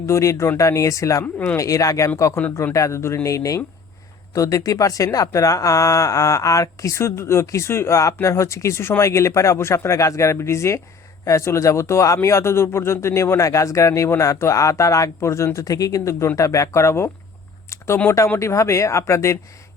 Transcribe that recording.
দূরে ড্রোনটা নিয়েছিলাম, এর আগে আমি কখনো ড্রোনটা এত দূরে নেই। তো দেখতেই পারছেন আপনারা, আর কিছু কিছু আপনার হচ্ছে কিছু সময় গেলে পারে অবশ্যই আপনারা গাছগাড়া ব্রিজে চলে যাব। তো আমি অত দূর পর্যন্ত নেব না, গাছগাড়া নেব না, তো তার আগ পর্যন্ত থেকেই কিন্তু ড্রোনটা ব্যাক করাবো। তো মোটামুটিভাবে আপনাদের